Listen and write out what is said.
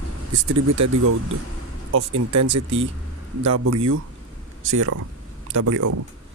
Distributed load of intensity W0, WO.